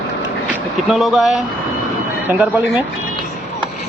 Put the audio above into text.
कितने लोग आए हैं शंकरपल्ली में?